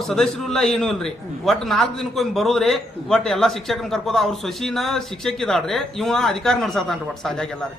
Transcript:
ಸದಸ್ಯರು ಇಲ್ಲ, ಏನೂ ಇಲ್ರಿ. ಒಟ್ಟು 4 ದಿನಕ್ಕೊಮ್ಮೆ ಬರುದ್ರಿ. ಒಟ್ಟು ಎಲ್ಲಾ ಶಿಕ್ಷಕರನ್ನ ಕರ್ಕೋದ, ಅವ್ರ ಸೊಸಿನ ಶಿಕ್ಷಕಿದಾಳ್ರಿ, ಇವ ಅಧಿಕಾರ ನಡ್ಸತಾನ್ರಿ ಒಟ್ಟು ಸಾಲ್ಯಾಗ ಎಲ್ಲಾರಿ.